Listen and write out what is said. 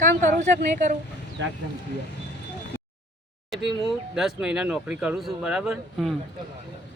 કામ કરવું છે કે નહીં કરવું? હું 10 મહિના નોકરી કરું છું, બરાબર.